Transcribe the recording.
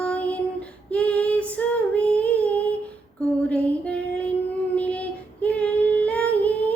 என் இயேசுவே, குறைகள் என்னில் இல்லையே.